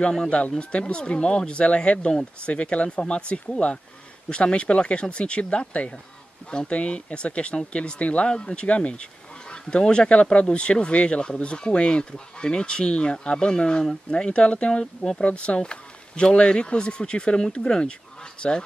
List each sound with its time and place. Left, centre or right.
0.6 s speech: left